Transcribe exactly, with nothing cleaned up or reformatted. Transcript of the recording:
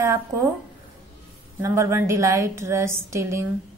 आपको। Number one delight, rush, telling.